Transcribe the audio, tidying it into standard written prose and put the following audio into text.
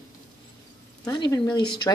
Not even really striking.